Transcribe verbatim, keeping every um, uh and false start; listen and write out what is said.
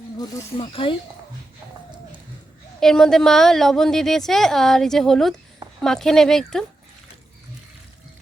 হলুদ মাখাই। এর মধ্যে মা লবণ দিয়ে দিয়েছে, আর এই যে হলুদ মাখিয়ে নেবে একটু।